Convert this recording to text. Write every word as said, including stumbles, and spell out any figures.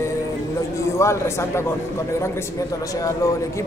Lo individual resalta con, con el gran crecimiento de la llegada del Lobo del equipo.